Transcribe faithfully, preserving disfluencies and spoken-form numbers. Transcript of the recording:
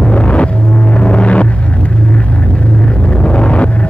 (no speech)